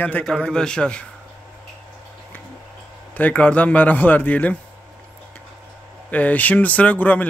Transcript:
Evet arkadaşlar. Tekrardan merhabalar diyelim. Şimdi sıra gurami.